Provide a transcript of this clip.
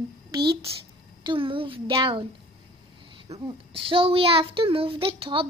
beads to move down. So we have to move the top.